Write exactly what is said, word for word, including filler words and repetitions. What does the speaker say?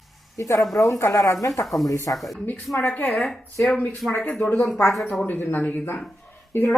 ಈ ಥರ brown colour ಆದಮೇಲೆ ತಕೊಂಬಿಡಿ ಸಾಕು. ಮಿಕ್ಸ್ ಮಾಡೋಕ್ಕೆ, ಸೇವ್ ಮಿಕ್ಸ್ ಮಾಡೋಕ್ಕೆ ದೊಡ್ಡದೊಂದು ಪಾತ್ರೆ ತೊಗೊಂಡಿದ್ದೀನಿ ನಾನೀಗ. ಇದ್ರೊಳಗೆ.